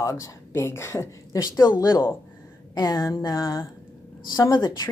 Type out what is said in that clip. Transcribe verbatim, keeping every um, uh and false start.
Big. They're still little. And uh, some of the trees.